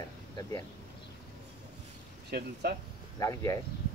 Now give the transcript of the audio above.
Zabiłem. W Siedlcach? A gdzie?